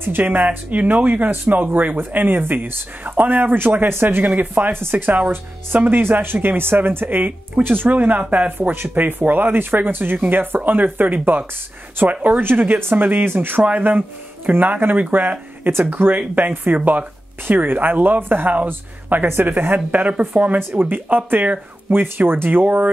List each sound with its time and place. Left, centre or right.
0.2 s speech: right
8.3 s speech: right
13.6 s speech: right